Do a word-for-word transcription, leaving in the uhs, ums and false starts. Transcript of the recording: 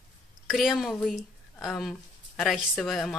Кремовый, эм, арахисовое масло.